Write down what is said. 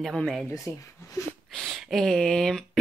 Andiamo meglio, sì. E.